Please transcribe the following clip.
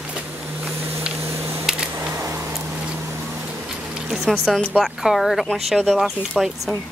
It's my son's black car. I don't want to show the license plate, so.